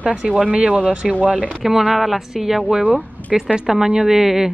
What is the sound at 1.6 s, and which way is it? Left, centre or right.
Speech, centre.